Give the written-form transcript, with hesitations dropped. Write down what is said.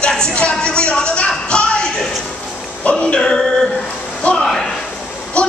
That's the captain. We don't have the map. Hide! Plunder! Fly!